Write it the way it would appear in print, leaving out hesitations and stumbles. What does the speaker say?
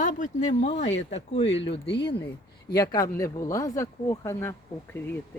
Мабуть, немає такої людини, яка б не була закохана у квіти.